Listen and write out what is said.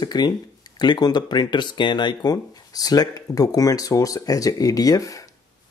Screen, click on the printer scan icon, select document source as ADF.